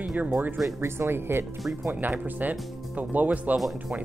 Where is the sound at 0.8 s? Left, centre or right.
Right.